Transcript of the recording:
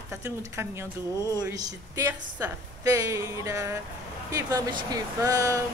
Tá todo mundo caminhando hoje, terça-feira. E vamos que vamos.